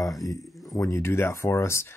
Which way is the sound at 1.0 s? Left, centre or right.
Left.